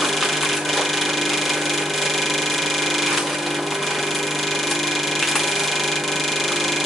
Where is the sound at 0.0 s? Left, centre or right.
Centre.